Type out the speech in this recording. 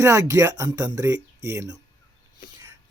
ವೈರಾಗ್ಯ ಅಂತಂದರೆ ಏನು?